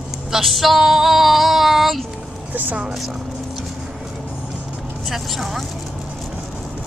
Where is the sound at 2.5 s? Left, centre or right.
Right.